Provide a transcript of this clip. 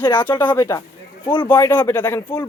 আঁচলটা হবে এটা, ফুল বডিটা হবে এটা। দেখেন ফুল।